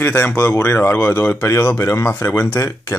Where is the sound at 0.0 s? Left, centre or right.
Left.